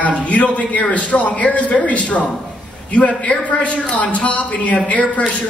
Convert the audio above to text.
You. You don't think air is strong. Air is very strong. You have air pressure on top and you have air pressure